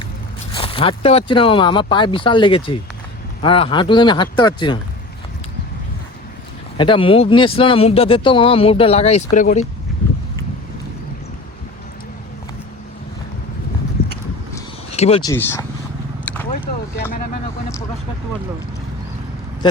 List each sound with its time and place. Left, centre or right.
0.5 s speech: centre
6.7 s speech: centre
14.9 s speech: centre
16.2 s vehicle: centre
19.6 s speech: centre